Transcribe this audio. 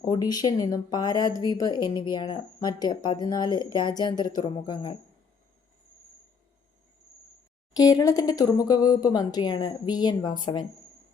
ഒഡീഷയിൽ നിന്നും പാരാദ്വീപ് എന്നിവയാണ് മറ്റ് 14 രാജ്യാന്തര തുറമുഖങ്ങൾ. കേരളത്തിന്റെ തുറമുഖ വകുപ്പ് മന്ത്രിയാണ് VN Vasavan.